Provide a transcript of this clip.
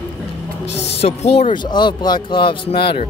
Supporters of Black Lives Matter.